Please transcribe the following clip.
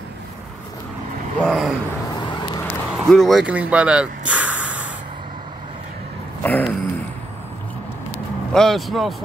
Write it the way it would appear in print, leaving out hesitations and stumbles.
Rude awakening by that. It smells.